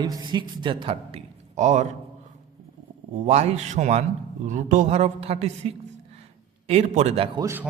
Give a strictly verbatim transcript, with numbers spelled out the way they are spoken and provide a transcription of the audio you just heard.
Six za thirty or Y সমান root over of thirty six। এরপরে দেখো।